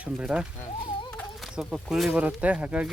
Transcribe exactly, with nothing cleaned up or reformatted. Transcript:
ಬೇಡ, ಸ್ವಲ್ಪ ಕುಳ್ಳಿ ಬರುತ್ತೆ, ಹಾಗಾಗಿ.